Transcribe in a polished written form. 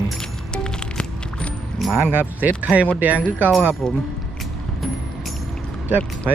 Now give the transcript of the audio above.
หมานครับเสร็จไข่มดแดงคือเก่าครับผม จักไผ